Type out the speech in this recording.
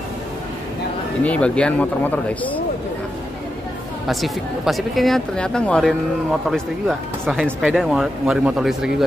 Ini bagian motor-motor guys. Pacific ini ternyata ngeluarin motor listrik juga. Selain sepeda ngeluarin motor listrik juga.